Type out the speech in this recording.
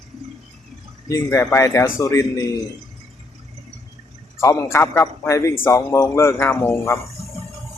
ยิ่งแต่ไปแถวสุรินทร์นี่ เขาบังคับครับให้วิ่ง2 โมงเลิก5 โมงครับ